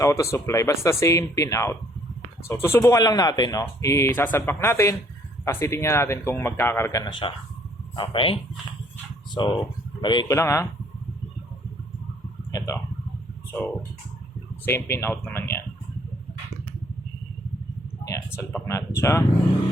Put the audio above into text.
Auto supply. Basta same pin out. So, susubukan lang natin, no? Isasalpak natin. Tapos titingnan natin kung magkakarga na siya. Okay? So, lagay ko lang ha. Ito. So, same pin out naman yan. Yan, salpak natin siya.